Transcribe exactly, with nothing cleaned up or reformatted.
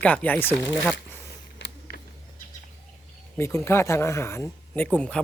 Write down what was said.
กากใยสูงนะครับ มีคุณค่าทางอาหารในกลุ่มคาร์